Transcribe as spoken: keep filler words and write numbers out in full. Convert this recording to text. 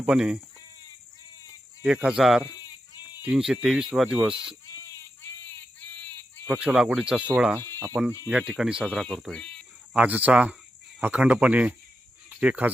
पणे एक हजार तीनशे तेवीसवा दिवस वृक्ष लागवडीचा सोहळा आपण या ठिकाणी साजरा करतोय. आजचा अखंडपणे एक हजार.